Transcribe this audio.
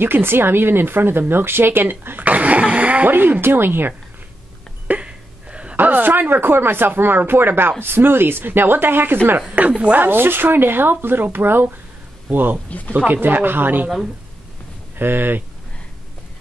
You can see I'm even in front of the milkshake, and what are you doing here? I was trying to record myself for my report about smoothies. Now, what the heck is the matter? Well, I was just trying to help, little bro. Whoa, look at that hottie. Hey.